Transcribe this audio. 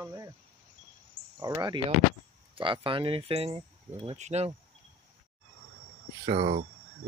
There. Alrighty, y'all. If I find anything, we'll let you know. So,